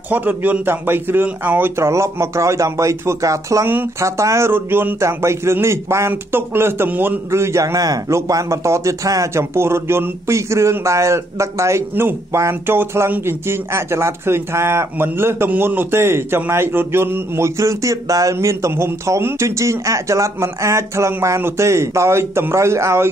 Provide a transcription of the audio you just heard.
ឃាត់រថយន្តទាំង3គ្រឿងឲ្យត្រឡប់មកក្រោយដើម្បីធ្វើការថ្លឹងថាតើរថយន្តទាំង3គ្រឿងនេះបានផ្ទុកលើសទម្ងន់ឬយ៉ាងណា។ លោកបានបន្តទៀតថាចំពោះរថយន្ត2គ្រឿងដែលដឹកដែកនោះបានចូលថ្លឹងជញ្ជីងអចល័តឃើញថាមិនលើសទម្ងន់នោះទេចំណែករថយន្តមួយគ្រឿងទៀតដែលមានទំហំធំជញ្ជីងអចល័តមិនអាចថ្លឹងបាននោះទេដោយតម្រូវឲ្យ